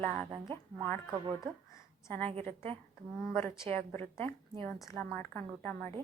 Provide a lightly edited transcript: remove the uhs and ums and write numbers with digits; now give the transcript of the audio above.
ಆಗಂಗೆ ಮಾಡ್ಕೋಬೋದು. ಚೆನ್ನಾಗಿರುತ್ತೆ, ತುಂಬ ರುಚಿಯಾಗಿ ಬರುತ್ತೆ. ನೀವು ಒಂದು ಸಲ ಮಾಡ್ಕೊಂಡು ಊಟ ಮಾಡಿ.